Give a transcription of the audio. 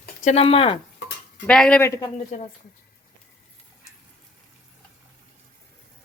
చిన్నమ్మ బ్యాగ్లో పెట్టుకోండి, రాసుకో.